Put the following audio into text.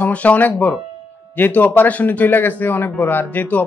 সমস্যা অনেক বড়, যেহেতু অপারেশনে চলে গেছে অনেক বড়, আর যেহেতু।